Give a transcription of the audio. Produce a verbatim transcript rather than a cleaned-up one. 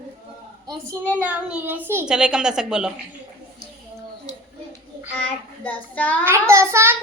એસી ને નવ નેવ્યાસી. ચલો, એકમ દશક બોલો. આઠ દશક. આઠ દશક.